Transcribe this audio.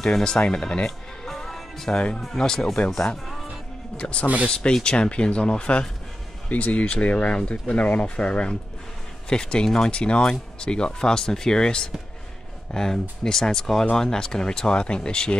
Doing the same at the minute. So nice little build that. Got some of the Speed Champions on offer. These are usually around, when they're on offer, around 15.99. So you got Fast and Furious, Nissan Skyline, that's going to retire I think this year.